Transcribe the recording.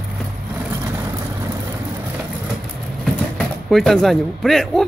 Oj Tanzaniju.